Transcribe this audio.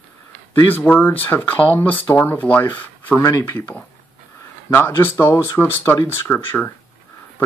These words have calmed the storm of life for many people, not just those who have studied Scripture, but